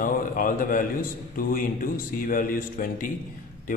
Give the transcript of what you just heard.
Now all the values 2 into C value is 20.